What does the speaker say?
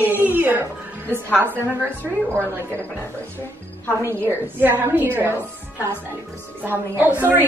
This past anniversary or like a different anniversary? How many years? Yeah, how many years? Past anniversary. So how many years? Oh, sorry.